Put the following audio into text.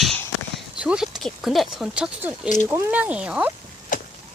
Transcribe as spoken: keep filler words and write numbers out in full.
소원 획득해. 근데 선착순 일곱 명이에요.